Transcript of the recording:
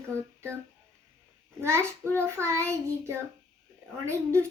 করতো, গাছগুলো ফালাই দিত, অনেক।